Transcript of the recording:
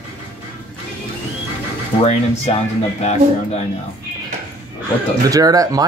Rain and sounds in the background, I know. What the? The Jared, my.